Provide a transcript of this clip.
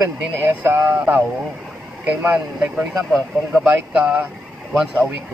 Depende na iya sa tao. Kay man, like for example, kung gabike ka once a week.